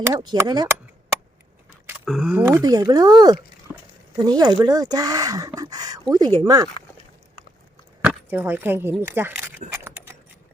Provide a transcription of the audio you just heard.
แล้วเขี่ยได้แล้ว โอ้ยตัวใหญ่เบ้อเลอ ตัวนี้ใหญ่เบ้อเลอจ้า อุ้ยตัวใหญ่มาก เจอหอยแครงหินอีกจ้า